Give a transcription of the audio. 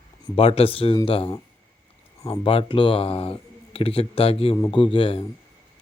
Bottle ಎಸೆಯೋದ್ರಿಂದ ಆ bottle ಆ ಕಿಟಕಿಗೆ ತಾಗಿ ಮಗುಗೆ.